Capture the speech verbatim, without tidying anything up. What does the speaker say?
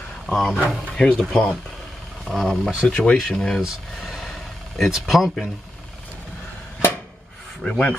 Um, here's the pump. Um, my situation is it's pumping. It went